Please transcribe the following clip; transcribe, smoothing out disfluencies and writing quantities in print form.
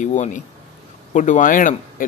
જીવોની. ઉડવાયણમ.